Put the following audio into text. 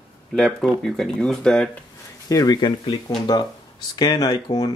laptop, you can use that. Here we can click on the scan icon.